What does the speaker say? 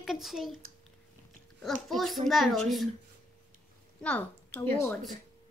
You can see the first It's right there, letters. Chan. No, the words. Yes, okay.